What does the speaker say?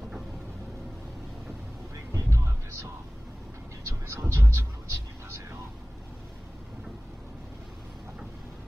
500m 앞에서 분기점에서 좌측으로 진입하세요.